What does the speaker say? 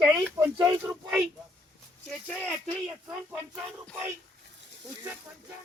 40, 45 रुपये, 46, 48, 51, 55 रुपये, 155.